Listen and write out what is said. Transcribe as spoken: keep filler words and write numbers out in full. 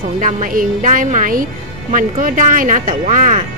ของดำมาเองได้ไหม มันก็ได้นะ แต่ว่า